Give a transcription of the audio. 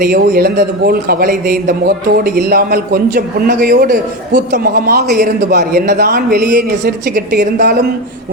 எதையோ இழந்தது போல் கவலை தேய்ந்த முகத்தோடு இல்லாமல் கொஞ்சம் புன்னகையோடு பூத்த முகமாக இருந்து பார். என்னதான் வெளியே நீ சிரிச்சுக்கிட்டு இருந்தாலும்.